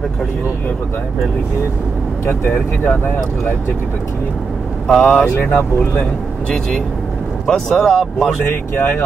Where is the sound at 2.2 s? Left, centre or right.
Left.